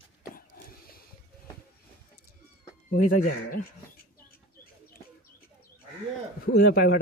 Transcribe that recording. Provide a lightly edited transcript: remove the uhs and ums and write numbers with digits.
वहीं तक जाएगा, उधर पाइप।